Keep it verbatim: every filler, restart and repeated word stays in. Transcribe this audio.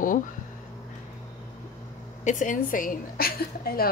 It's insane. I love